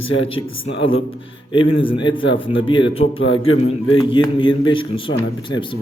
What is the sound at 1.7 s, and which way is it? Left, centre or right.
A man's voice, left.